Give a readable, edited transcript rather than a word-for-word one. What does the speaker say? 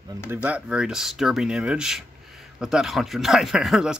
And leave that very disturbing image. Let that haunt your nightmares. That's